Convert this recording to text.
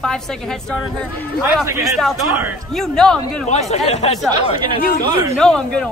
5-second head start on her. I got freestyle too. You know I'm gonna win. You know I'm gonna